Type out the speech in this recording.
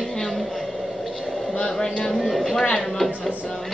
Him. But right now we're at our mom's house, so.